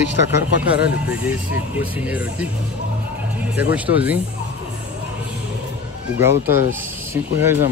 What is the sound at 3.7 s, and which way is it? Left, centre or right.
Speech, centre.